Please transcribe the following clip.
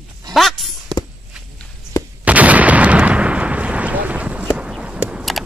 Box!